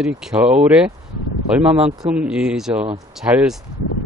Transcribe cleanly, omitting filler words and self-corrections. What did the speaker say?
겨울에 얼마만큼 잘.